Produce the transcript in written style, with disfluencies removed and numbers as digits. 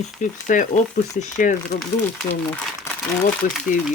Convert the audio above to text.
Все описи ще зроблю у описі.